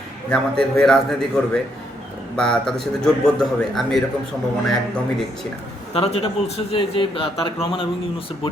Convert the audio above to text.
জামাতের হয়ে রাজনীতি করবে বা তাদের সাথে জোটবদ্ধ হবে, আমি এরকম সম্ভাবনা একদমই দেখছি না। তারা যেটা বলছে যে তারেক রহমান এবং ইউনূসের।